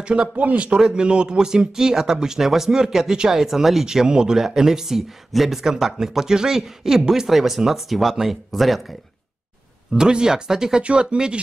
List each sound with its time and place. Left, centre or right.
0.0 s speech: right
0.4 s speech: right
0.7 s speech: centre
9.9 s speech: centre
10.8 s speech: right